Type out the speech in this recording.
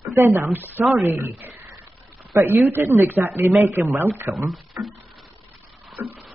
Then I'm sorry. But you didn't exactly make him welcome.